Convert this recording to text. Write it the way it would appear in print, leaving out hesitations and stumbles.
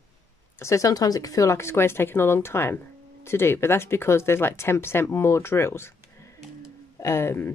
So sometimes it can feel like a square's taken a long time to do, but that's because there's like 10% more drills.